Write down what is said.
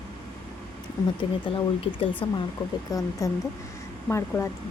ಮತ್ತು ಇನ್ನೈತಲ್ಲ ಉಳ್ಕಿದ ಕೆಲಸ ಮಾಡ್ಕೋಬೇಕು ಅಂತಂದು ಮಾಡ್ಕೊಳತ್ತಿದ್ದೆ.